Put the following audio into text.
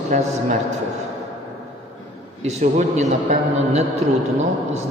Воскрес з мертвих. І сьогодні, напевно, не трудно.